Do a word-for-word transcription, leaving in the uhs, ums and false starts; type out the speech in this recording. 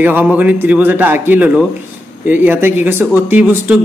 সমকোণী ত্ৰিভুজ এটা আঁকি ল'লো। ইয়াতে কি কৈছে? অতিভুজটোক।